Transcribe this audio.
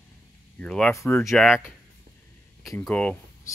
Your left rear jack can go